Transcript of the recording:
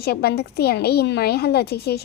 เช็คบันทึกเสียงได้ยินไหมฮัลโหลเช็คเช็ค